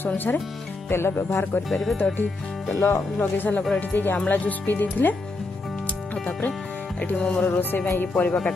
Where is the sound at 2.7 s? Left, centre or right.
Left.